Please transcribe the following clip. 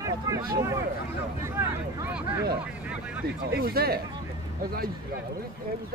Yeah. He was there. It was ages ago, wasn't it? It was.